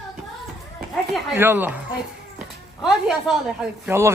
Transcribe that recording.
هاتي يا حبيبتي. يلا. هاتي. خدي يا صالح يا حبيبتي. يلا.